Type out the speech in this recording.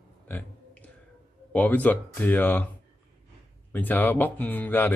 Đấy. Vỏ với ruột thì mình sẽ bóc ra để.